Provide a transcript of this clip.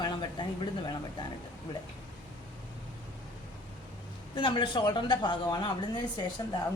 വേണം വെട്ടാൻ, ഇവിടുന്ന് വേണം വെട്ടാനായിട്ട്. ഇവിടെ ഇത് നമ്മുടെ ഷോൾഡറിന്റെ ഭാഗമാണ്. അവിടുന്ന് ശേഷം.